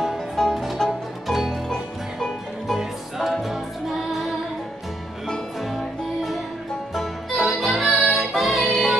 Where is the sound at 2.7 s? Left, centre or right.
Centre.